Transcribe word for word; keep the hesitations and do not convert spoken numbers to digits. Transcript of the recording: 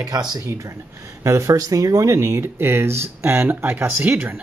Icosahedron. Now the first thing you're going to need is an icosahedron.